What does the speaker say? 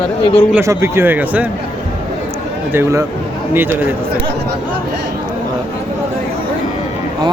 এই গরুগুলো সব বিক্রি হয়ে গেছে, যেগুলো নিয়ে চলে যেতেছে।